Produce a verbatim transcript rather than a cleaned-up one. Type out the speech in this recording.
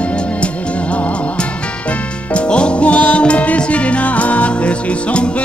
Oh, quante serenate si son.